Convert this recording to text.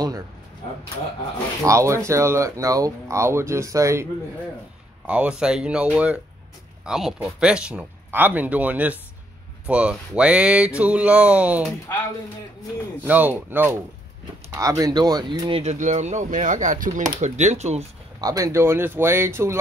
Owner. I would tell her, no, I would just say, I would say, you know what? I'm a professional. I've been doing this for way too long. He hollering at me and No, no. I've been doing, you need to let them know, man, I got too many credentials. I've been doing this way too long.